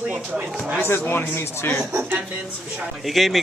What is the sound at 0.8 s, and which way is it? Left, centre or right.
A man's voice, left.